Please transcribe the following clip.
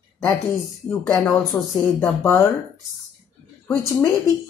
That is, you can also say the birds, which may be